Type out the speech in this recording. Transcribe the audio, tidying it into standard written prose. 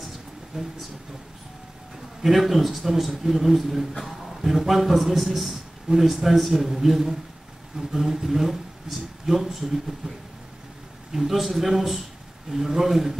Competentes y autónomos. Creo que los que estamos aquí lo vemos diferente. Pero ¿cuántas veces una instancia de gobierno, un autónomo privado, dice, yo solito puedo? Y entonces vemos el error en el